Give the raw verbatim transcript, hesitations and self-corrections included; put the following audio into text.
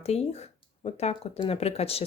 Їх. Отак, от, наприклад,